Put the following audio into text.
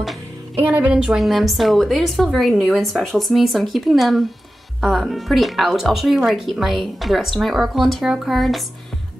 And I've been enjoying them, so they just feel very new and special to me, so I'm keeping them pretty out. I'll show you where I keep the rest of my Oracle and Tarot cards.